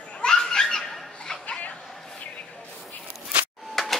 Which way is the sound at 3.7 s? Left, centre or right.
Centre.